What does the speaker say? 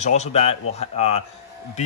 Also that will be